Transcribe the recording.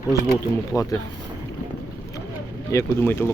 По злотому плати. Як ви думаєте,